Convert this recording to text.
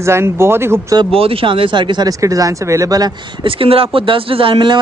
Design बहुत ही खूबसूरत, बहुत ही शानदार सारे के सारे इसके डिज़ाइन अवेलेबल हैं। इसके अंदर आपको 10 डिज़ाइन मिलने।